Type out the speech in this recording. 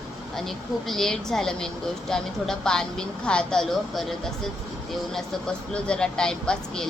आणि खूप लेट झालं. मेन गोष्ट, आम्ही थोडा पान बिन खात आलो. परत असंच इथे येऊन असं बसलो, जरा टाइमपास केला.